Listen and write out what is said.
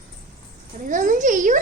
ഇതൊന്നും ചെയ്യൂല.